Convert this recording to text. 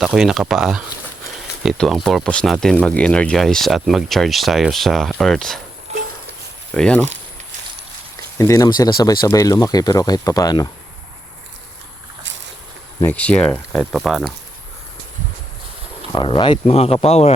Ako'y nakapaa. Ito ang purpose natin, mag-energize at mag-charge tayo sa earth. So yan oh. Hindi naman sila sabay-sabay lumaki pero kahit papano. Next year, kahit papano. Alright mga kapower.